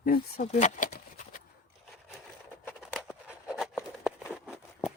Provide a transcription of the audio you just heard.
Więc sobie.